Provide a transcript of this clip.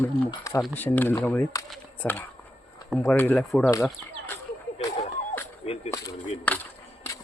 चालू शनी मंदिरामध्ये. चला, ओंकार गेला पुढं आता. वेल.